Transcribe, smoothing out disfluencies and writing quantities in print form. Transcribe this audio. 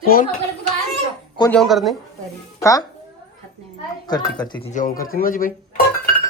कोण कोण जेवण करत नाही का? करते करते ती जेवण करते ना माझी बाई.